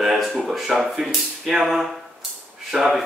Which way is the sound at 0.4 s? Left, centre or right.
Centre.